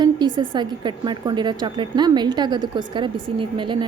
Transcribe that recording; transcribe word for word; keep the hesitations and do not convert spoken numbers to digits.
ಸಣ್ಣ ಪೀಸಸ್ ಆಗಿ ಕಟ್ ಮಾಡ್ಕೊಂಡಿರೋ ಚಾಕ್ಲೇಟ್ನ ಮೆಲ್ಟ್ ಆಗೋದಕ್ಕೋಸ್ಕರ ಬಿಸಿ ನೀರು ಮೇಲೆ.